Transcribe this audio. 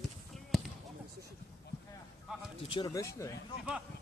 Ти вчера беше ли?